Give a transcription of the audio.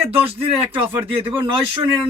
10 দিনের একটা অফার দিয়ে দেবো, 999।